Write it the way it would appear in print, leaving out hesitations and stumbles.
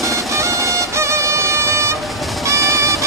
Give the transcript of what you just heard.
(no speech)